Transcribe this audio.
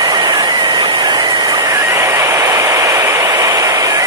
(no speech)